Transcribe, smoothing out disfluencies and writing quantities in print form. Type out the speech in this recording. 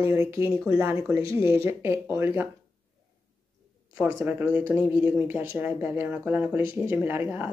Orecchini, collane con le ciliegie e Olga. Forse perché l'ho detto nei video che mi piacerebbe avere una collana con le ciliegie, me l'ha regalata.